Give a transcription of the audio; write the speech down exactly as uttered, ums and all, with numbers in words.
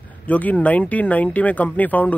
जो कि nineteen ninety में कंपनी फाउंड।